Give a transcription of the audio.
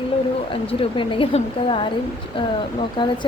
ഒരു 5 രൂപ ഉണ്ടെങ്കിൽ നമുക്കത് ആരെയും നോക്കാതെ.